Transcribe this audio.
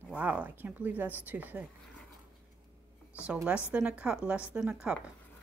Wow, I can't believe that's too thick. So less than a cup, less than a cup.